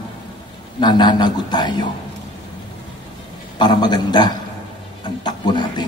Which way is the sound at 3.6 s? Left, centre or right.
Centre.